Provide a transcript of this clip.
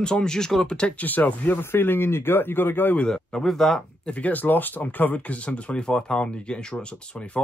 Sometimes you just got to protect yourself. If you have a feeling in your gut, you got to go with it. Now with that, if it gets lost, I'm covered because it's under £25 and you get insurance up to 25.